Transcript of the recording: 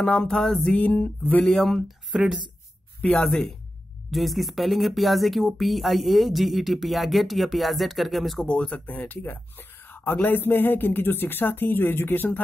नाम था gene William Fritz पियाजे। जो इसकी स्पेलिंग है पियाजे की वो PIAGET, पियाजे या पियाजे करके हम इसको बोल सकते हैं, ठीक है। अगला इसमें है कि इनकी जो शिक्षा थी, जो एजुकेशन था,